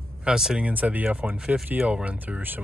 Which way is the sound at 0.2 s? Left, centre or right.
Centre.